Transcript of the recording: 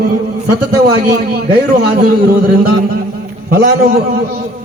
ಸತತವಾಗಿ ಗೈರು ಹಾಜರು ಇರುವುದರಿಂದ.